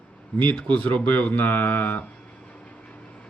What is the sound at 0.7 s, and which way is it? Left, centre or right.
Speech, left.